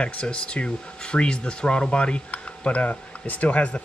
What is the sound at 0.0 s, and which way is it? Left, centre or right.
Speech, left.